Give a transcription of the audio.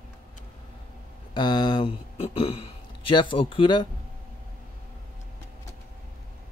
Jeff Okudah.